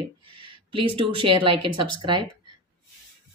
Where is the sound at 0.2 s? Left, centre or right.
Right.